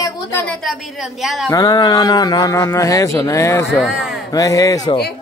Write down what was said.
Me gusta nuestra birriondeada. No, no, no, no, no, no, no, no es eso, no es eso. No es eso.